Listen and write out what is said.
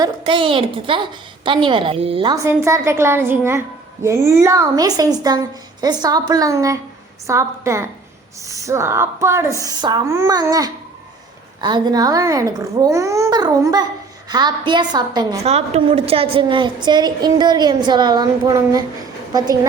கையை எடுத்துட்டா தண்ணி வர. எல்லாம் சென்சார் டெக்னாலஜிங்க, எல்லாமே சயின்ஸ் தாங்க. சரி சாப்பிட்லாங்க. சாப்பிட்டேன். சாப்பாடு செம்மங்க. அதனால எனக்கு ரொம்ப ரொம்ப ஹாப்பியாக சாப்பிட்டேங்க. சாப்பிட்டு முடிச்சாச்சுங்க. சரி இன்டோர் கேம்ஸ் விளாட்லான்னு போனோங்க. பார்த்தீங்கன்னா.